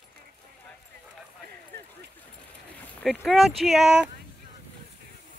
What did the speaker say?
Good girl, Gia.